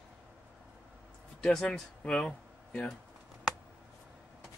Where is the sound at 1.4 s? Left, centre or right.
Centre.